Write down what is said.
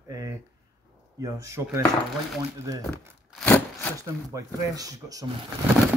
your shock arrestor right onto the system by press. You've got some